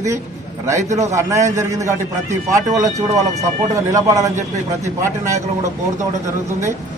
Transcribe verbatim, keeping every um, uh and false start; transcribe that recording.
రైతులకు అన్యాయం జరిగింది కాబట్టి ప్రతి పార్టీ వాళ్ళు వచ్చి కూడా వాళ్ళకు సపోర్ట్గా నిలబడాలని చెప్పి ప్రతి పార్టీ నాయకులు కూడా కోరుతూ జరుగుతుంది.